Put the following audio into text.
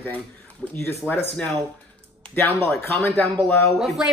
You just let us know down below. Comment down below. What flavor?